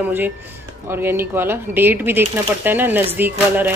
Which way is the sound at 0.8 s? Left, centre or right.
Centre.